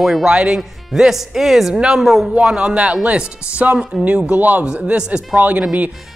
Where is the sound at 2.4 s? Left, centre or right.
Centre.